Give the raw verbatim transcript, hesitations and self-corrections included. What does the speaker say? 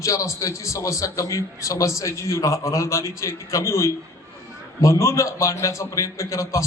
रस्त्याची समस्या कमी, समस्या जी रहदारीची आहे ती कमी होईल म्हणून मांडण्याचा प्रयत्न करत.